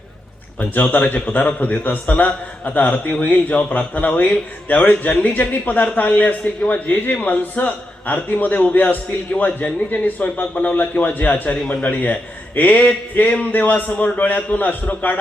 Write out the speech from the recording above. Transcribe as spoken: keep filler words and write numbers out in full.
पंचावताराचे पदार्थ देत असताना आता आरती होईल, जेव्हा प्रार्थना होईल, त्यावेळी ज्यांनी ज्यांनी पदार्थ आणले असतील किंवा जे जे माणसं आरतीमध्ये उभे असतील किंवा ज्यांनी ज्यांनी स्वयंपाक बनवला किंवा जे आचारी मंडळी आहे, एक थेंब देवासमोर डोळ्यातून अश्रू काढा.